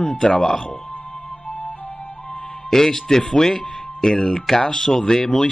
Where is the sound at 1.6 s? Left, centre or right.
Left.